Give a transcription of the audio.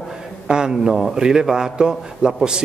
Hanno rilevato la possibilità.